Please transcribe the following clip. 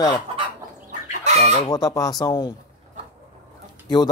Ela. Então agora eu vou voltar para a ração que eu